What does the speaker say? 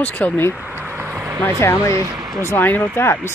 Killed me. My family was lying about that.